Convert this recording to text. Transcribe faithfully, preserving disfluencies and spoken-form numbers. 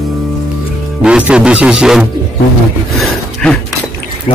D S T decision.